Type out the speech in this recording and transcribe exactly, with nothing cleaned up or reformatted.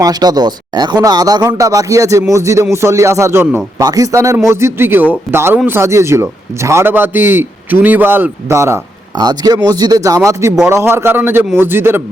পাঁচটা দশ। এখনো আধা ঘন্টা বাকি আছে মসজিদে মুসল্লি আসার জন্য। পাকিস্তানের মসজিদটিকেও দারুণ সাজিয়েছিল ঝাড়বাতি, চুনিবাল দ্বারা। আজকে মসজিদে জামাতটি বড় হওয়ার কারণে যে মসজিদের।